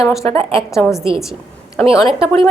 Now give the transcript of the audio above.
মশলাটা 1 চামচ দিয়েছি। আমি অনেকটা পরিমাণ।